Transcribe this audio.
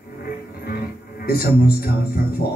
It's almost time for fall.